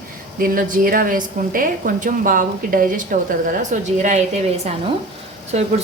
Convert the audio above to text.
దీనిలో జీరా వేసుకుంటే కొంచెం బాబుకి డైజెస్ట్ అవుతుంది కదా, సో జీరా అయితే వేసాను. సో ఇప్పుడు.